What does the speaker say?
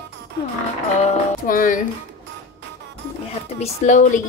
Oh, one. You have to be slowly.